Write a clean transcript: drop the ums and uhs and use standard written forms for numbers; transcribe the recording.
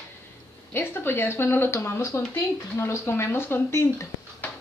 Esto pues ya después nos lo tomamos con tinto, nos los comemos con tinto.